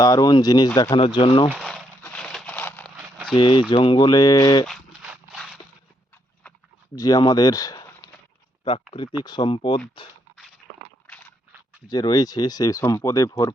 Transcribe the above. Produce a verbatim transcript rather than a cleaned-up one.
দারুণ জিনিস দেখানোর জন্য, যে জঙ্গলে যে আমাদের প্রাকৃতিক সম্পদ যে রয়েছে সেই সম্পদে ভরপুর।